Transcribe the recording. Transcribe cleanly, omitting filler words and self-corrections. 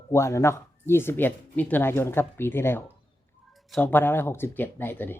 กว่าแล้วเนาะ21 มิถุนายนครับ ปีที่แล้ว 2567 ได้ตัวนี้